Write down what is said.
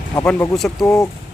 आपण बघू शकतो.